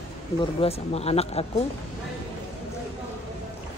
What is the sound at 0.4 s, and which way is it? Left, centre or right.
Speech, centre.